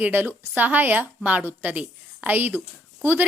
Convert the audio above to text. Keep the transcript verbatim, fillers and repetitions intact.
ಇಡಲು ಸಹಾಯ ಮಾಡುತ್ತದೆ. ಐದು, ಕುದುರೆ.